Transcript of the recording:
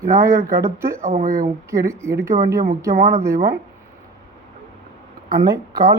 விநாயகருக்கு அடுத்து அவங்க எடுக்க வேண்டிய முக்கியமான தெய்வம் அன்னை காளி.